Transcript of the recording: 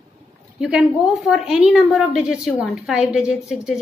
You can go for any number of digits you want, 5 digits, 6 digits.